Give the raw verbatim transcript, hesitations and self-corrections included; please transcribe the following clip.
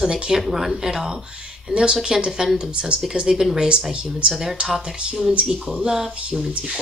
So they can't run at all. And they also can't defend themselves because they've been raised by humans. So they're taught that humans equal love, humans equal